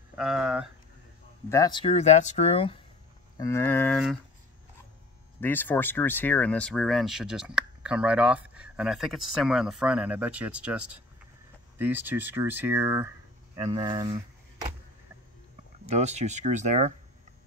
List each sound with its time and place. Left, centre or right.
0.1 s speech: centre
1.5 s speech: centre
5.4 s speech: centre
15.8 s speech: right